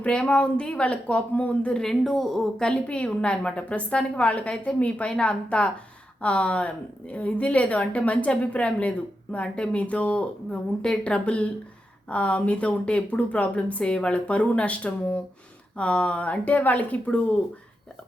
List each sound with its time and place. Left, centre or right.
0.0 s speech: centre
1.8 s a woman's voice: centre
2.6 s a woman's voice: centre